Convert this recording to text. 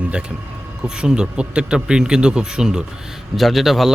দেখেন খুব সুন্দর, প্রত্যেকটা প্রিন্ট কিন্তু খুব সুন্দর। যার যেটা ভালো।